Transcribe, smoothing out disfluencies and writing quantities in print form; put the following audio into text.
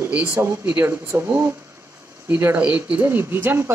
ଏଇସବୁ ପିରିୟଡ଼କୁ ସବୁ period 8ରେ revision.